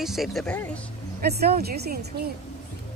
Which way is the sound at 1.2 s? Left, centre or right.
Right.